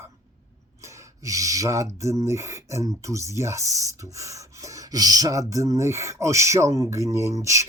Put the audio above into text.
Żadnych entuzjastów, żadnych osiągnięć.